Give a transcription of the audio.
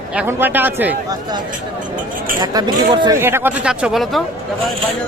এখন কয়টা আছে? একটা বিক্রি করছে। এটা কত চাচ্ছ বলো তো?